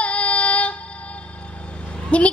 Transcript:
Demikian.